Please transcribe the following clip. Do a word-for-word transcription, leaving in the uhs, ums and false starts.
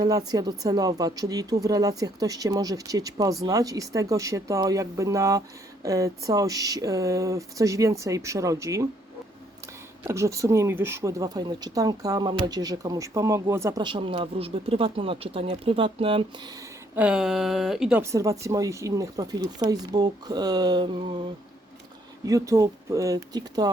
Relacja docelowa, czyli tu w relacjach ktoś Cię może chcieć poznać i z tego się to jakby na coś, w coś więcej przerodzi. Także w sumie mi wyszły dwa fajne czytanka. Mam nadzieję, że komuś pomogło. Zapraszam na wróżby prywatne, na czytania prywatne i do obserwacji moich innych profilów Facebook, YouTube, TikTok.